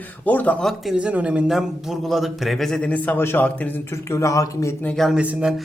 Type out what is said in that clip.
Orada Akdeniz'in öneminden vurguladık. Preveze Deniz Savaşı, Akdeniz'in Türk Gölü hakimiyetine gelmesinden.